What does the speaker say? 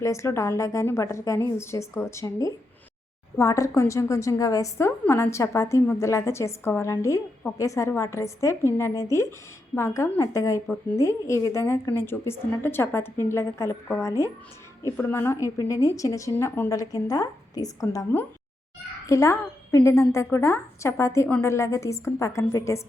ప్లేస్లో డాల్డా కానీ బటర్ కానీ యూజ్ చేసుకోవచ్చండి. వాటర్ కొంచెం కొంచెంగా వేస్తూ మనం చపాతీ ముద్దలాగా చేసుకోవాలండి. ఒకేసారి వాటర్ వేస్తే పిండి అనేది బాగా మెత్తగా అయిపోతుంది. ఈ విధంగా ఇక్కడ నేను చూపిస్తున్నట్టు చపాతీ పిండిలాగా కలుపుకోవాలి. ఇప్పుడు మనం ఈ పిండిని చిన్న చిన్న ఉండల కింద తీసుకుందాము. ఇలా పిండినంతా కూడా చపాతీ ఉండల్లాగా తీసుకుని పక్కన పెట్టేసుకుందాం.